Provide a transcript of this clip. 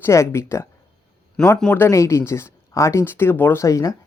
হচ্ছে এক বিঘা, not more than 8 inches, 8 ইঞ্চি থেকে বড় সাইজ না।